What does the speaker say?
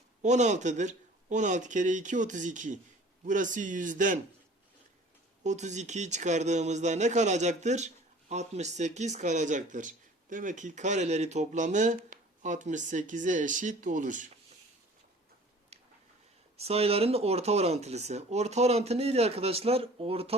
16'dır. 16 kere 2 32. Burası 100'den 32'yi çıkardığımızda ne kalacaktır? 68 kalacaktır. Demek ki kareleri toplamı 68'e eşit olur. Sayıların orta orantılısı. Orta orantı neydi arkadaşlar? Orta